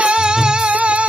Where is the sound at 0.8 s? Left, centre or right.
Right.